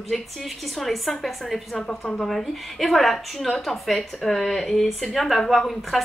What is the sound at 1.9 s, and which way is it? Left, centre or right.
Speech, centre.